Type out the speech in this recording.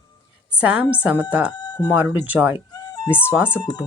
Sam Samata కుమారుడు Joy విశ్వాస కుటుంబం.